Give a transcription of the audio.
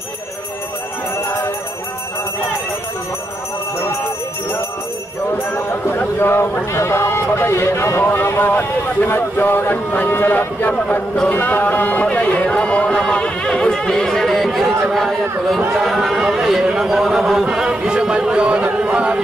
నమో నమో. శ్రీమచ్చో. నమో నమో. పుష్పీషణే గిరిచరాయ కులంచాయ నమో నమో. ఇషుమచ్చో.